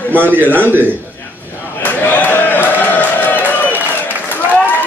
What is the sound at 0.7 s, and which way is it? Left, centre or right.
Speech, right.